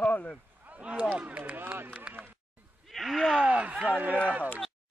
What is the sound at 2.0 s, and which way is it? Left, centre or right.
Run, right.